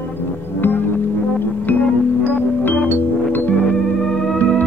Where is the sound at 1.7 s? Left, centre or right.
Left.